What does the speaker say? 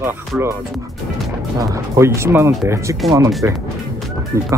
올라가가지고 거의 20만원대, 19만원대 니까.